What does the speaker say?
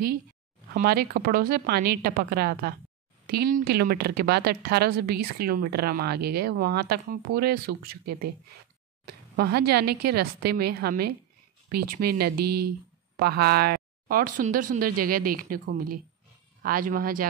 भी हमारे कपड़ों से पानी टपक रहा था। 3 किलोमीटर के बाद 18 से 20 किलोमीटर हम आगे गए, वहाँ तक हम पूरे सूख चुके थे। वहाँ जाने के रास्ते में हमें बीच में नदी, पहाड़ और सुंदर सुंदर जगह देखने को मिली। आज वहाँ जा।